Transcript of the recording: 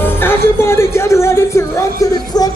Everybody get ready to run to the front.